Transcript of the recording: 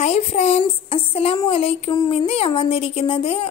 Hi friends, അസ്സലാമു അലൈക്കും. ഇന്ന് ഞാൻ വന്നിരിക്കുന്നത്